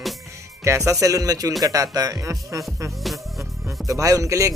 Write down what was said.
कैसा सैलून में चूल कटाता है। तो भाई उनके लिए।